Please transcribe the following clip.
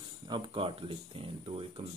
अब काट लेते हैं, 2 एकम।